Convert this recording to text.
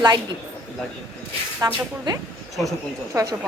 Light deep. দামটা পড়বে 650। 650।